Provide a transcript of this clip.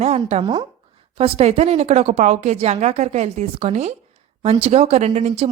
అంటాము. ఫస్ట్ అయితే నేను ఇక్కడ ఒక పావు కేజీ అంగాకరకాయలు తీసుకొని మంచిగా ఒక 2 నుంచి